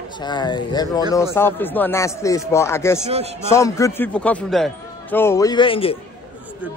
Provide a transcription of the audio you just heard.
Chai, everyone knows South is not a nice place, but I guess some good people come from there. Joe, what are you rating it?